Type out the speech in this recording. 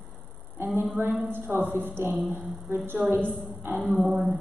And then Romans 12:15, rejoice and mourn.